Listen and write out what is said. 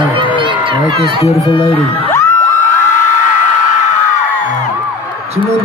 All right, this beautiful lady. 질문.